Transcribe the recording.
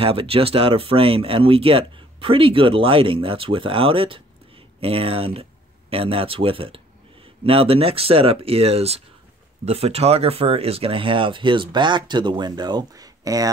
Have it just out of frame, and we get pretty good lighting. That's without it, and that's with it. Now the next setup is the photographer is going to have his back to the window, and